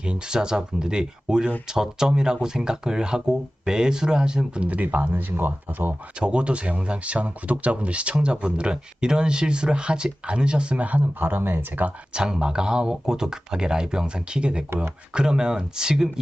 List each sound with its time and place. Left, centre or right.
0.0 s speech: right
4.6 s speech: right
6.1 s speech: right
10.8 s speech: right
12.1 s speech: right